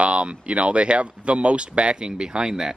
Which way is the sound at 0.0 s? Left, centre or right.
Right.